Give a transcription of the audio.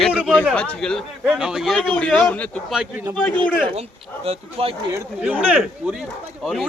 காட்சிகள் நாம் ஏற்க முடியாது. உடனே துப்பாக்கி எடுத்து கூறி அவர்கள்.